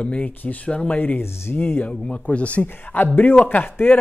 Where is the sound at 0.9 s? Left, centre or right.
Left.